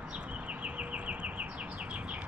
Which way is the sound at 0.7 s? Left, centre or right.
Right.